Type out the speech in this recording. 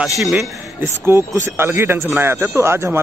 काशी में इसको कुछ अलग ही ढंग से मनाया जाता है। तो आज हमारा।